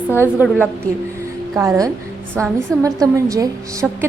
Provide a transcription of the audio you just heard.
सहज घडू लागतील. कारण स्वामी समर्थ म्हणजे शक्य.